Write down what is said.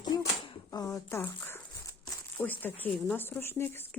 Так, ось такий у нас рушник з.